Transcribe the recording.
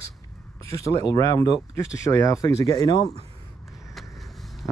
It's just a little round up just to show you how things are getting on.